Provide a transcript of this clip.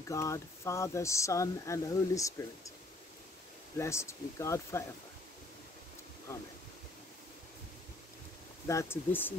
God, Father, Son, and Holy Spirit. Blessed be God forever. Amen. That this